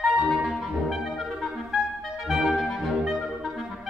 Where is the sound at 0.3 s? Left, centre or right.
Centre.